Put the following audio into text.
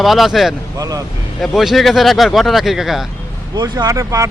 ভালো আছেন? ভালো আছি। বসে গেছেন একবার, ঘটনা কি কাকা? বসে হাটে পাট।